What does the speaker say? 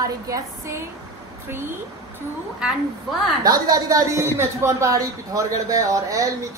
हमारे गेस्ट से 3, 2 एंड 1। दादी दादी दादी, मैं छु पवन पहाड़ी पिथौरागढ़ में और एल मी।